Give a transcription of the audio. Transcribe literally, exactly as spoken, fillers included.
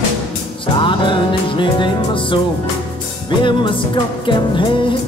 Das Leben ist nicht immer so, wie man es grad gern hätte.